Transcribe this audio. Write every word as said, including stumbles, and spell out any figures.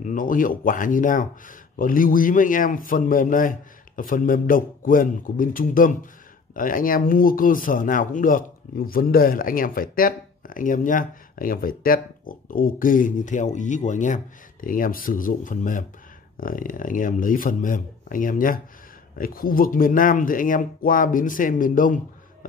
nó hiệu quả như nào. Và lưu ý với anh em, phần mềm này là phần mềm độc quyền của bên trung tâm. Đấy, anh em mua cơ sở nào cũng được, nhưng vấn đề là anh em phải test anh em nhá, anh em phải test ok như theo ý của anh em thì anh em sử dụng phần mềm. Đấy, anh em lấy phần mềm anh em nhé. Đấy, khu vực miền Nam thì anh em qua bến xe miền Đông.